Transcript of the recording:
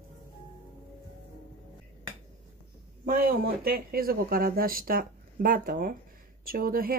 前を持って冷蔵庫から出したバターをちょうど部屋。